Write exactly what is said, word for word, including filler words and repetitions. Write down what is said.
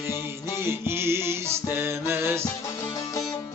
Istemez.